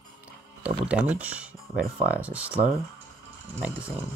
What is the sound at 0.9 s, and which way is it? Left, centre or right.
Speech, centre.